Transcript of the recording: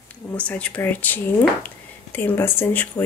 Vou mostrar de pertinho. Tem bastante coisa.